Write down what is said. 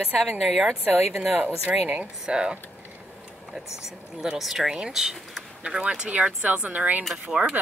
Was having their yard sale even though it was raining, so that's a little strange. Never went to yard sales in the rain before, but